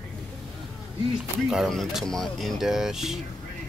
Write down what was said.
Got them into my in-dash.